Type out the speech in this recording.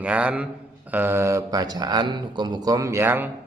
Dengan bacaan hukum-hukum yang